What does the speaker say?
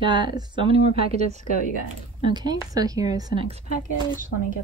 Got so many more packages to go, you guys. Okay, so here is the next package. Let me get